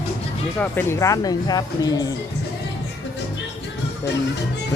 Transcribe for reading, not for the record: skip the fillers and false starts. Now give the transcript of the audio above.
นี่ก็เป็นอีกร้านหนึ่งครับนี่ เป็น